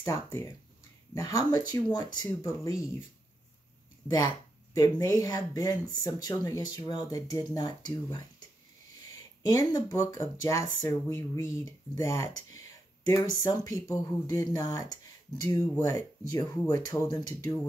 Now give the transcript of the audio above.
Stop there. Now, how much you want to believe that there may have been some children of Yisrael that did not do right. In the book of Jasher, we read that there were some people who did not do what Yahuwah told them to do.